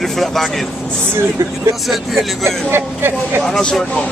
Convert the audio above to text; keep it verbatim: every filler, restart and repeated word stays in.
For that again. See, that's it really going. I'm not sure.